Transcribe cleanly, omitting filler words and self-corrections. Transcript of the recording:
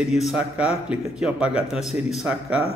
Sacar, clica aqui, ó, pagar, transferir, sacar.